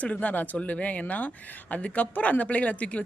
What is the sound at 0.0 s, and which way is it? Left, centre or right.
Speech, left.